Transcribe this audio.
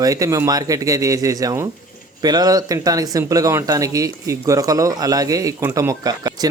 అయితే మేము మార్కెట్కి అయితే వేసేసాము. పిల్లలు తినటానికి సింపుల్గా ఉండటానికి ఈ గురకలు అలాగే ఈ కుంట ముక్క.